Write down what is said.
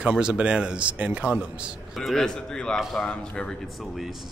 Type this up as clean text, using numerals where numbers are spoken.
Cucumbers and bananas and condoms. We'll do best of 3 lap times, whoever gets the least.